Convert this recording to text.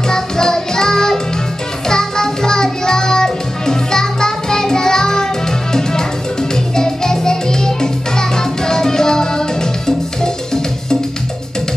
Samba florilor, samba florilor, samba fetelor, dansul plin de veselie, samba florilor.